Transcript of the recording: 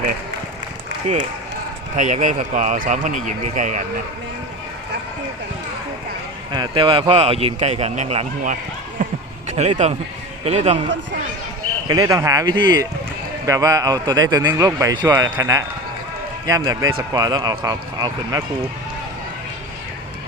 เลย คือถ้าอยากได้สกอร์เอาสองคนนี้ยืนใกล้ๆกันนะ แม่นจับคู่กันคู่กลาง แต่ว่าพ่อเอายืนใกล้กันแม่งหลังหัว ก็เลยต้อง คนสร้าง ก็เลยต้องหาวิธีแบบว่าเอาตัวใดตัวหนึงลงไปชั่วคณะย่ามอยากได้สกอร์ต้องเอาเขาเอาขึ้นมาคู